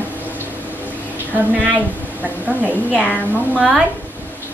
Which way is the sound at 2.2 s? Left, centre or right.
Right.